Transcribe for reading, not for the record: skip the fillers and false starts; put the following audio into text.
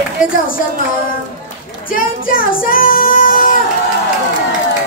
尖叫声吗？尖叫声！